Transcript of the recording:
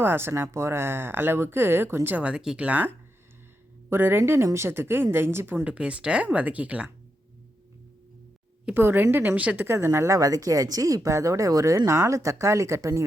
வாசனை போகிற அளவுக்கு கொஞ்சம் வதக்கிக்கலாம். ஒரு 2 நிமிஷத்துக்கு இந்த இஞ்சி பூண்டு பேஸ்ட்டை வதக்கிக்கலாம். இப்போ ஒரு 2 நிமிஷத்துக்கு அதை நல்லா வதக்கியாச்சு. இப்போ அதோட ஒரு 4 தக்காளி கட் பண்ணி.